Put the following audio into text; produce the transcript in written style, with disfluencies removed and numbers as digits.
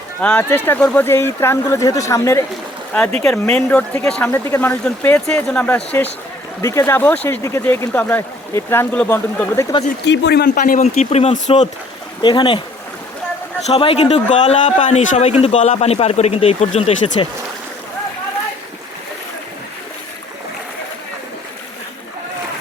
চেষ্টা করব যে এই ত্রাণগুলো যেহেতু সামনের দিকের মেন রোড থেকে সামনের দিকের মানুষজন পেয়েছে, এজন্য আমরা শেষ দিকে যাব। শেষ দিকে যেয়ে কিন্তু আমরা এই ত্রাণগুলো বন্টন করবো। দেখতে পাচ্ছি কি পরিমাণ পানি এবং কি পরিমাণ স্রোত এখানে। সবাই কিন্তু গলা পানি, সবাই কিন্তু গলা পানি পার করে কিন্তু এই পর্যন্ত এসেছে।